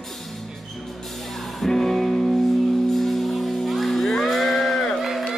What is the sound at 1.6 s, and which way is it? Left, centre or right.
Music, centre.